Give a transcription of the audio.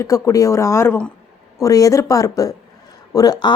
இருக்கக்கூடிய ஒரு ஆர்வம், ஒரு எதிர்பார்ப்பு, ஒரு.